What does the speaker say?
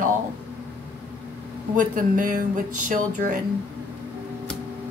With the moon, with children.